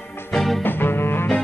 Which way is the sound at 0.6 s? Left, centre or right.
Left.